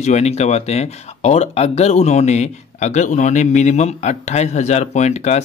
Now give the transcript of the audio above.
joining करवाते हैं और अगर उन्होंने मिनिमम 28,000 पॉइंट का